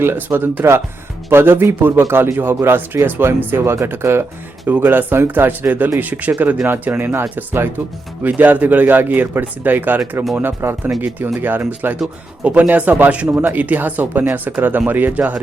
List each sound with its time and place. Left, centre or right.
0.0 s speech: right